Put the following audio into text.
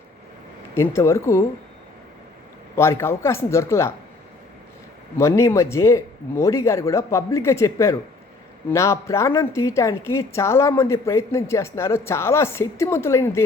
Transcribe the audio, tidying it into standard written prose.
ఇంతవరకు వారికి అవకాశం దొరకలా. మొన్న ఈ మధ్య మోడీ గారు కూడా పబ్లిక్గా చెప్పారు, నా ప్రాణం తీయటానికి చాలామంది ప్రయత్నం చేస్తున్నారు, చాలా శక్తిమంతులైన.